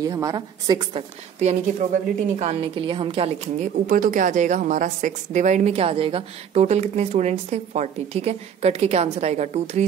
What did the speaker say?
हमारा 6 तक। तो यानी कि प्रोबेबिलिटी निकालने के लिए हम क्या लिखेंगे, ऊपर तो क्या आ जाएगा हमारा 6, डिवाइड में क्या आ जाएगा, टोटल कितने स्टूडेंट्स थे 40, ठीक है, कट के क्या आंसर आएगा 2 3।